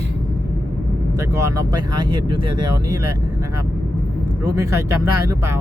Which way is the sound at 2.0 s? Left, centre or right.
Centre.